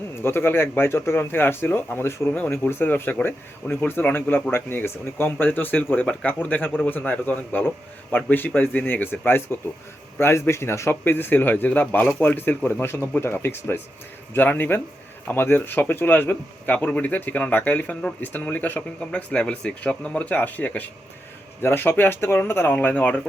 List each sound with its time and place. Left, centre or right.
0.2 s speech: left